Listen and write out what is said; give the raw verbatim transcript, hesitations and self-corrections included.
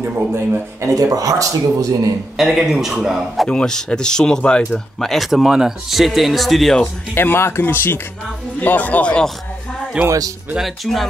Nummer opnemen en ik heb er hartstikke veel zin in. En ik heb nieuwe schoenen aan. Jongens, het is zonnig buiten, maar echte mannen zitten in de studio en maken muziek. Och, och, och. Jongens, we zijn een tune aan.